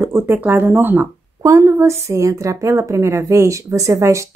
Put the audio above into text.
O teclado normal. Quando você entrar pela primeira vez, você vai